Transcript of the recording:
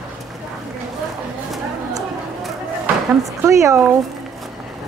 Here comes Cleo.